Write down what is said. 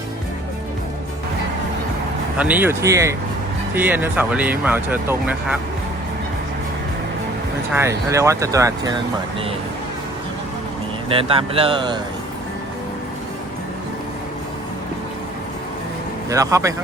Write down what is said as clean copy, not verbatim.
ตอนนี้อยู่ที่อนุสาวรีย์เหมาเจ๋อตุงนะครับ ไม่ใช่เขาเรียกว่าจัตุรัสเทียนอันเหมินนี่ นี่เดินตามไปเลย เดี๋ยวเราเข้าไปข้าง